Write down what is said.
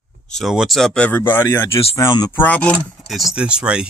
So what's up, everybody? I just found the problem. It's this right